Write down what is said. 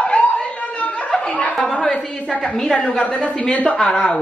Vamos a ver si dice acá. Mira, el lugar de nacimiento, Aragua.